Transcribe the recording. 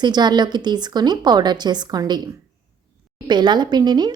జార్లోకి తీసుకొని పౌడర్ చేసుకోండి. పేలాల పిండిని